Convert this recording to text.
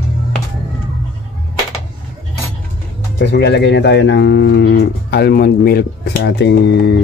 Tapos maglalagay na tayo ng almond milk sa ating